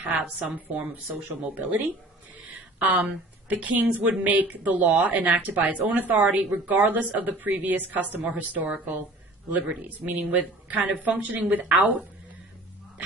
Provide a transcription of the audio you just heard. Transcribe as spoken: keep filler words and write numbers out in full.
Have some form of social mobility. Um, the kings would make the law enacted by its own authority, regardless of the previous custom or historical liberties, meaning with kind of functioning without